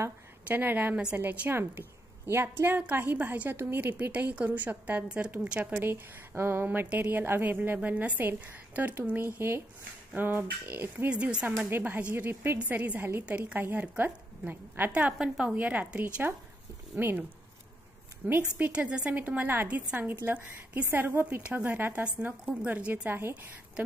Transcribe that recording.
चणा डाळ मसाल्याची आमटी. यातल्या काही भाज्या तुम्ही रिपीटही करू शकतात. जर तुमच्याकडे मटेरियल अवेलेबल नसेल तर तुम्ही हे 21 दिवसामध्ये भाजी रिपीट जरी झाली तरी काही हरकत नाही. आता आपण पाहूया रात्रीच्या मेनू. मिक्स पीठ, जसं मी तुम्हाला आधीच सांगितलं की सर्व पीठ घरात असणं खूप गरजेचं आहे. तर